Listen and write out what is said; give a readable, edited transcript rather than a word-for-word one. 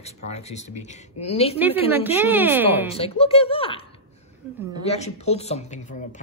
Products used to be. Nathan MacKinnon Shooting Stars. Like, look at that. We actually pulled something from a pack.